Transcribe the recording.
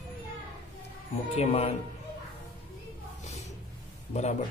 मुख्य मान बराबर।